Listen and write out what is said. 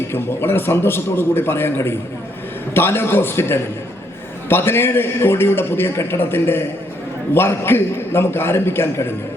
വളരെ സന്തോഷത്തോടു കൂടി പറയാൻ കഴിയും, താലൂക്ക് ഹോസ്പിറ്റലിൽ 17 കോടിയുടെ പുതിയ കെട്ടിടത്തിന്റെ വർക്ക് നമുക്ക് ആരംഭിക്കാൻ കഴിഞ്ഞു.